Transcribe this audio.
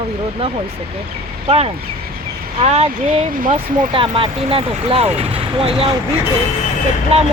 વિરોધ ન હોઈ શકે, પણ આ જે મસ્ત મોટા માટીના ઢગલાઓ, હું અહીંયા ઊભી છું, કેટલા.